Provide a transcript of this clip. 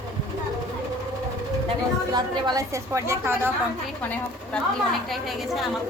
দেখো রাত্রেবেলায় শেষ পর্যায়ে খাওয়া দাওয়া কমপ্লিট, মানে রাত্রি অনেকটাই হয়ে গেছে আমার।